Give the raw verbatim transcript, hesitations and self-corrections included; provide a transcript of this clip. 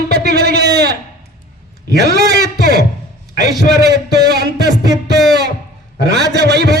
ದಂಪತಿಗಳಿಗೆ ಎಲ್ಲ ಇತ್ತು, ಐಶ್ವರ್ಯ ಇತ್ತು, ಅಂತಸ್ತಿತ್ತು, ರಾಜ ವೈಭವ.